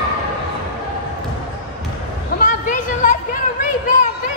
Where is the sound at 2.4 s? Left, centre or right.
Left.